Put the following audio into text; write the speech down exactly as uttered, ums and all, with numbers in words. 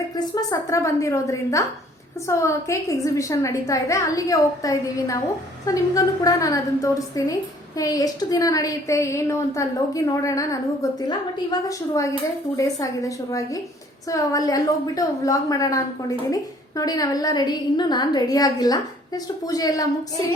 Christmas ಹತ್ರ ಬಂದಿರೋದ್ರಿಂದ so cake exhibition ನಡೀತಾ ಇದೆ, ಅಲ್ಲಿಗೆ ಹೋಗ್ತಾ ಇದ್ದೀವಿ ನಾವು. ಸೊ ನಿಮ್ಗೂ ಕೂಡ ನಾನು ಅದನ್ನು ತೋರಿಸ್ತೀನಿ. ಏ, ಎಷ್ಟು ದಿನ ನಡೆಯುತ್ತೆ ಏನು ಅಂತ ಅಲ್ಲಿ ಹೋಗಿ ನೋಡೋಣ. ನನಗೂ ಗೊತ್ತಿಲ್ಲ, ಬಟ್ ಇವಾಗ ಶುರುವಾಗಿದೆ, ಟೂ ಡೇಸ್ ಆಗಿದೆ ಶುರುವಾಗಿ. ಸೊ ಅಲ್ಲಿ ಅಲ್ಲಿ ಹೋಗ್ಬಿಟ್ಟು ವ್ಲಾಗ್ ಮಾಡೋಣ ಅನ್ಕೊಂಡಿದ್ದೀನಿ. ನೋಡಿ, ನಾವೆಲ್ಲ ರೆಡಿ, ಇನ್ನೂ ನಾನು ರೆಡಿ ಆಗಿಲ್ಲ. ನೆಕ್ಸ್ಟ್ ಪೂಜೆ ಎಲ್ಲ ಮುಗಿಸಿ.